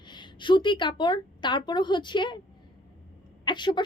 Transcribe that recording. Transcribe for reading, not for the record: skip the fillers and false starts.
সুতি কাপড়, তারপরে হচ্ছে 100%